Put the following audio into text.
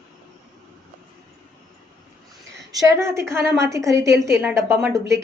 શહેરના હાથીખાનામાંથી ખરીદેલ તેલના ડબ્બામાં ડુપ્લિકેટ.